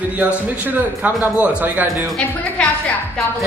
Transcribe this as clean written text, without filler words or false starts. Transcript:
Video, so make sure to comment down below. That's all you got to do. And put your Cash App down below.